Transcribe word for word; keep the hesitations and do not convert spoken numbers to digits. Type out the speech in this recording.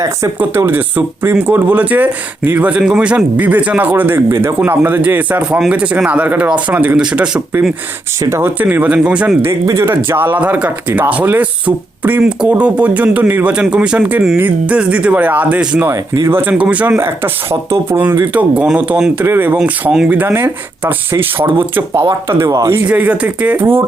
Accept করতে বলেছে। Supreme court বলেছে নির্বাচন কমিশন বিবেচনা করে দেখবে। দেখুন, আপনাদের যে এসআর ফর্ম গেছে সেখানে আধার কার্ডের অপশন আছে, কিন্তু সেটা সুপ্রিম সেটা হচ্ছে নির্বাচন কমিশন দেখবে যে ওটা জাল আধার কার্ড কিনা। তাহলে সুপ্রিম কোর্টও পর্যন্ত নির্বাচন কমিশনকে নির্দেশ দিতে পারে, আদেশ নয়। নির্বাচন কমিশন একটা স্বতঃপ্রণোদিত গণতন্ত্রের এবং সংবিধানের তার সেই সর্বোচ্চ পাওয়ারটা দেওয়া। এই জায়গা থেকে পুরো।